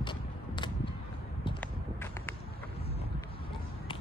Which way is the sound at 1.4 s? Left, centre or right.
Centre.